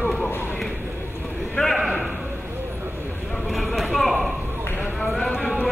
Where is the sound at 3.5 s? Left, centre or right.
Centre.